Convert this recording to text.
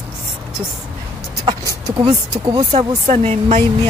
Tukubuusabuusa ne mayimi.